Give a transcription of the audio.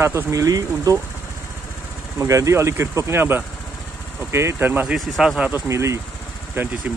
100 mili untuk mengganti oli gearboxnya, Mbah. Oke, dan masih sisa 100 mili dan disimpan.